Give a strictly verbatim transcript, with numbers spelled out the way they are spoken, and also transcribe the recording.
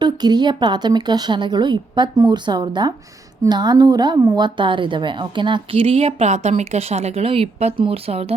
ಕಿರಿಯ ಪ್ರಾಥಮಿಕ ಶಾಲೆಗಳು ಇಪ್ಪತ್ತ್ಮೂರು ಸಾವಿರದ ನಾನ್ನೂರ ಮೂವತ್ತಾರು ಇದ್ದಾವೆ, ಓಕೆನಾ? ಕಿರಿಯ ಪ್ರಾಥಮಿಕ ಶಾಲೆಗಳು ಇಪ್ಪತ್ತ್ಮೂರು ಸಾವಿರದ.